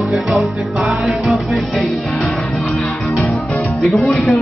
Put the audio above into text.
Che volte pare troppo in. Mi comunicano.